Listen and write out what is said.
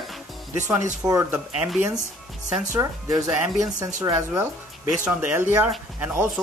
This one is for the ambience sensor. There's an ambience sensor as well based on the LDR, and also